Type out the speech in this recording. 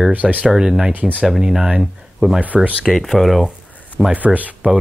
I started in 1979 with my first skate photo. My first photo.